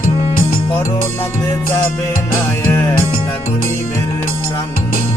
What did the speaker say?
করোনাতে যাবে না একটা গরিবের প্রাণ।